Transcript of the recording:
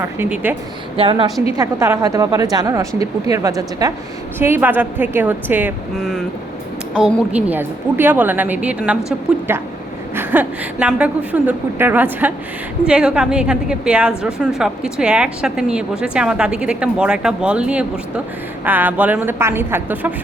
নরসিংদীতে। যারা নরসিংদী থাকো তারা হয়তো বা পারে জানো, নরসিংদী পুঠিয়ার বাজার যেটা, সেই বাজার থেকে হচ্ছে ও মুরগি নিয়ে আসবে। পুটিয়া বলে না, মেবি এটার নাম হচ্ছে পুট্টা। নামটা খুব সুন্দর, পুট্টার বাজার। যাই হোক, আমি এখান থেকে পেঁয়াজ রসুন সব কিছু একসাথে নিয়ে বসেছি। আমার দাদিকে দেখতাম বড় একটা বল নিয়ে বসতো, বলের মধ্যে পানি থাকতো সব।